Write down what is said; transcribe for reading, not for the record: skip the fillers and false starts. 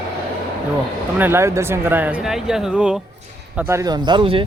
જુઓ, તમને લાઈવ દર્શન કરાયા છે. આવી ગયા છે. જુઓ, અત્યારે તો અંધારું છે.